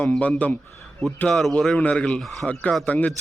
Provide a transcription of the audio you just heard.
பந்தம், உற்றார் உறவினர்கள், அக்கா தங்கச்சி.